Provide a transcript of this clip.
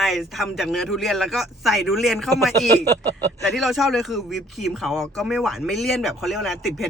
ทำจากเนื้อทุเรียนแล้วก็ใส่ทุเรียนเข้ามาอีก แต่ที่เราชอบเลยคือวิปครีมเขาอ่ะก็ไม่หวานไม่เลี่ยนแบบเขาเรียกว่าอะไรติดเพ